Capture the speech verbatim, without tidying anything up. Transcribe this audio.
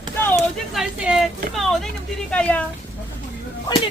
자, 오뎅 살세. 치마 오뎅 좀 드릴까요?